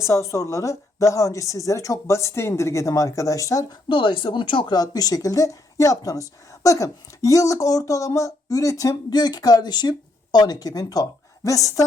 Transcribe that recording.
Sayısal soruları daha önce sizlere çok basite indirgedim arkadaşlar. Dolayısıyla bunu çok rahat bir şekilde yaptınız. Bakın, yıllık ortalama üretim diyor ki kardeşim 12.000 ton. Ve